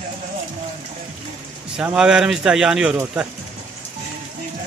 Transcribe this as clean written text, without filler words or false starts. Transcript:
Semaverimiz de yanıyor orada.